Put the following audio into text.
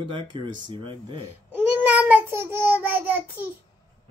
Good accuracy right there. Ndi mama to do by the teeth.